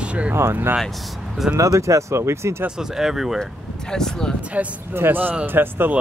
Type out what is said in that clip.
Shirt. Oh, nice. There's another Tesla. We've seen Teslas everywhere. Tesla. Test the love. Test the